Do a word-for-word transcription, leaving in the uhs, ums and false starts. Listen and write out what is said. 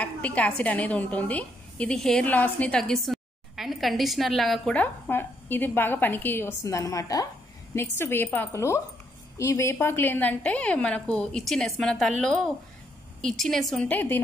Lactic acid అనేది ఉంటుంది. ఇది హెయిర్ లాస్ని తగ్గిస్తుంది అండ్ కండిషనర్ లాగా కూడా ఇది బాగా పనికి వస్తుంది అనమాట. నెక్స్ట్ వేపాకులు. ఈ వేపాకులు ఏంటంటే మనకు ఇచ్చినెస్, మన తలలో ఇచ్చినెస్ ఉంటే దీని.